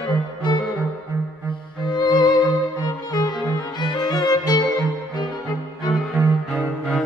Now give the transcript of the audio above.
(no speech)